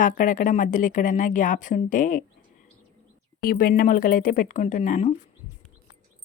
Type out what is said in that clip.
అక్కడక్కడ మధ్యలో ఎక్కడన్నా గ్యాప్స్ ఉంటే ఈ బెండ మొలకలు అయితే పెట్టుకుంటున్నాను.